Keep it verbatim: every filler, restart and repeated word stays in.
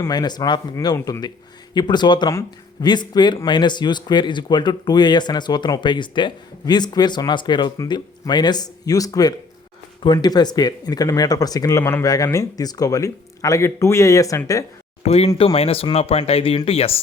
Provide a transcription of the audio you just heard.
Minus రుణాత్మకంగా ఉంటుంది. ఇప్పుడు సూత్రం v square minus u square is equal to two A S అనే సూత్రం ఉపయోగిస్తే వి స్క్వేర్ సున్నా స్క్వేర్ అవుతుంది, minus u square twenty five square, ఎందుకంటే మీటర్ పర్ సెకండ్లో మనం వేగాన్ని తీసుకోవాలి. అలాగే టూ ఏఎస్ అంటే two into minus సున్నా పాయింట్ ఐదు ఇంటూ ఎస్.